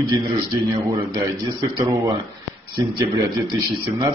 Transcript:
День рождения города Одессы 2 сентября 2017.